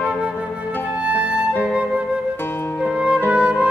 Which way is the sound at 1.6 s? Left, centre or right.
Centre.